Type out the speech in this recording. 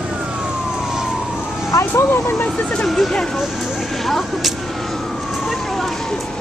I told her, I'm like, my sister, you can't help her right now. Push her.